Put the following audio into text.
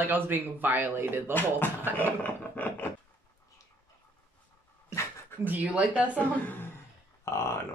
Like I was being violated the whole time. Do you like that song? No.